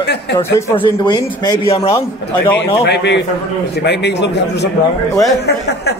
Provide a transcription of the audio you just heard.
There's whispers in the wind. Maybe I'm wrong. I don't know. They make me club captain or something wrong. Well,